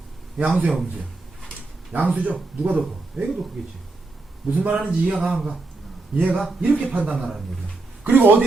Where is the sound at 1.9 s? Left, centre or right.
Right.